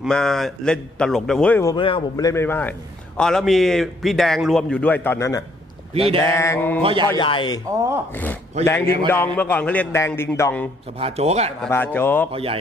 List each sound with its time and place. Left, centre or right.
0.0 s a man's voice: centre
5.9 s a man's voice: centre
6.2 s a man's voice: centre
6.8 s a man's voice: centre
7.1 s a man's voice: centre
8.1 s a man's voice: centre
11.0 s a man's voice: right
11.6 s a man's voice: centre
12.3 s a man's voice: right